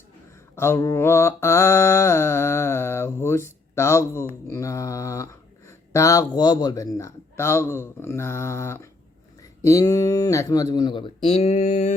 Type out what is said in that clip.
আল্লাহুস্তাগনা, তা গ বলবেন না, তাগনা। ইন এখন মাঝে মনে করবেন ইন।